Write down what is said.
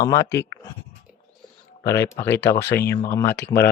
Kamatik, para ipakita ko sa inyo mga kamatik.